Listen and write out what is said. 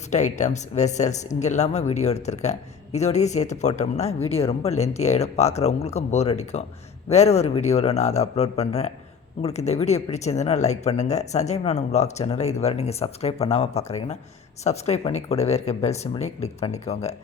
Gift items, vessels இங்கே எல்லாமே video எடுத்திருக்கேன். இதோடையே சேர்த்து போட்டோம்னா வீடியோ ரொம்ப லென்த்தி ஆகிடும், பார்க்குறவங்களுக்கும் போர் அடிக்கும். வேறு ஒரு வீடியோவில் நான் அதை அப்லோட் பண்ணுறேன். உங்களுக்கு இந்த வீடியோ பிடிச்சிருந்ததுன்னா லைக் பண்ணுங்கள். சஞ்சய் நானும் வ்ளாக் சேனலை இதுவரை நீங்கள் சப்ஸ்கிரைப் பண்ணாமல் பார்க்குறீங்கன்னா சப்ஸ்கிரைப் பண்ணி கூடவே இருக்க பெல் சிம்பிளையும் கிளிக் பண்ணிக்கோங்க.